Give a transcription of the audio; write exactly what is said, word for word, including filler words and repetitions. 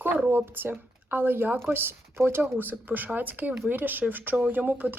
Коробці. Але якось потягусик Пушацький вирішив, що йому потрібно.